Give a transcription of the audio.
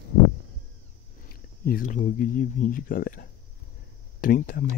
Slug de 20, galera. 30 metros.